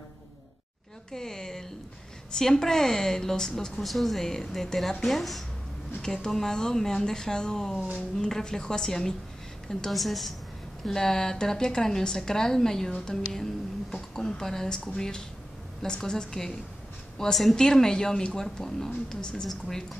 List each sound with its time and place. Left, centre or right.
1.1 s a sound: centre
2.3 s a woman's voice: centre
19.4 s a woman's voice: centre